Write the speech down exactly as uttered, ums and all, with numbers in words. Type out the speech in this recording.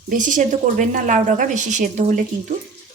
বেশি সেদ্ধ করবেন না লাউ ডগা, বেশি সেদ্ধ হলে কিন্তু।